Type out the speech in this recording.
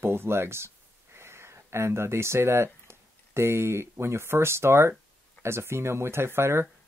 Both legs. And they say that when you first start as a female Muay Thai fighter,